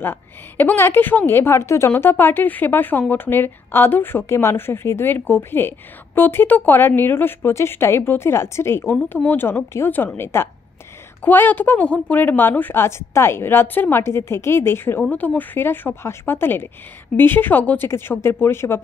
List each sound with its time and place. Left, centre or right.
0.0 s a woman's voice: left